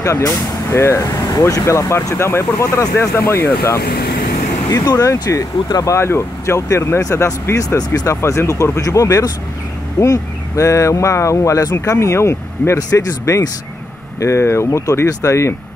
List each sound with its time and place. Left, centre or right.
0.0 s speech: left
2.7 s speech: left
3.0 s speech: left
4.6 s speech: left
5.9 s speech: left
8.1 s speech: left